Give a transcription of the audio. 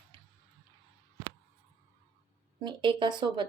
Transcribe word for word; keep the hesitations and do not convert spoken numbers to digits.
मी एकासोबत.